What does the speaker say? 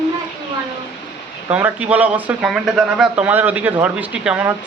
তোমরা কি বলো অবশ্যই কমেন্টে জানাবে। আর তোমাদের ওদিকে ঝড় বৃষ্টি কেমন হচ্ছে?